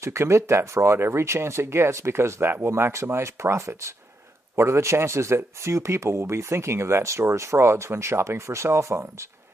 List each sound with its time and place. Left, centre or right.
0.0 s speech: right